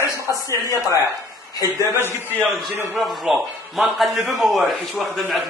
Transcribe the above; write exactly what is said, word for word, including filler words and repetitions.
علاش نقصتي عليا طريق؟ حيت دابا اش قلت لي جينا في ال vlog ما نقلبها ما والو، حيت واخده من عند.